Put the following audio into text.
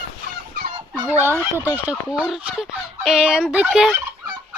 Во, тут ще курочки, індики.